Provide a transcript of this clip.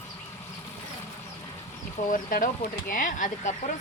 இப்போ ஒரு தடவை போட்டிருக்கேன். அதுக்கப்புறம்.